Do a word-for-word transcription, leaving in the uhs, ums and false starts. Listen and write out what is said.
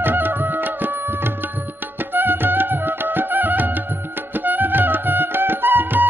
(no speech)